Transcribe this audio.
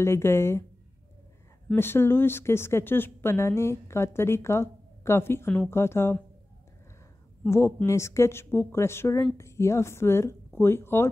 गए। Mister Louis के sketches बनाने का तरीका काफ़ी अनोखा था। वो अपने स्केचबुक रेस्टोरेंट या फिर कोई और।